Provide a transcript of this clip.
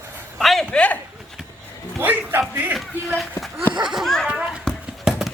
ไปเฮ้ย เฮ้ยจับดี ยิงเลย